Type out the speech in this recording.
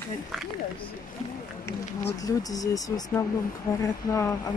Вот люди здесь в основном говорят на